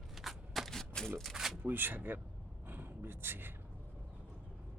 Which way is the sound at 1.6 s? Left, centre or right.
Right.